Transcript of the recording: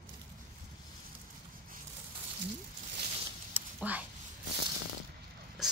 Ой.